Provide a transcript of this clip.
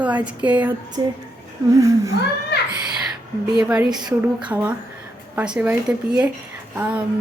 তো আজকে হচ্ছে বিয়ে বাড়ির শুরু খাওয়া, পাশের বাড়িতে বিয়ে।